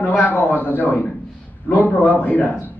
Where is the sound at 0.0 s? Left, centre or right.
Left.